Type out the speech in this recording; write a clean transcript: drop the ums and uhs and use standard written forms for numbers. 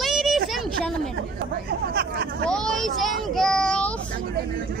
Ladies and gentlemen, boys and girls.